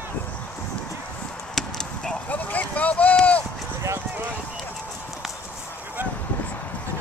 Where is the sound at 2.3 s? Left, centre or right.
Left.